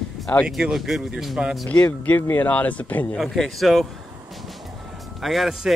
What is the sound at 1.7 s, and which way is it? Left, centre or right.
Speech, left.